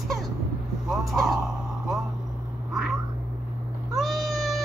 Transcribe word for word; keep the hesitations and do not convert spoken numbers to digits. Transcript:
Two. Two.